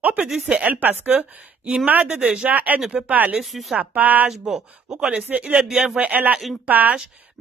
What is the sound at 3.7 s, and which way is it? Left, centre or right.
Speech, right.